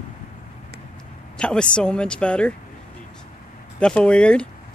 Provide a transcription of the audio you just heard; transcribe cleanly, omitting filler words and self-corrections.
That was so much better. That feel weird?